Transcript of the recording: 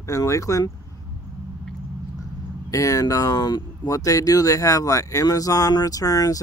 In Lakeland. And what they do, they have like Amazon returns.